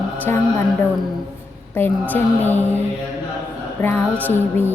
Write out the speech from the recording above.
ช่างบันดล เป็นเช่นนี้ ร้าวชีวี